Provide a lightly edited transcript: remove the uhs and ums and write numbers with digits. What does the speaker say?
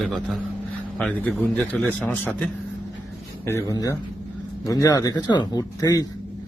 কথা। আর এদিকে গুঞ্জা চলে এসেছে আমার সাথে। এই যে গুঞ্জা, গুঞ্জা দেখেছো উঠতেই।